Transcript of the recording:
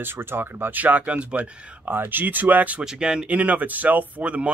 We're talking about shotguns, but G2X, which again, in and of itself for the money.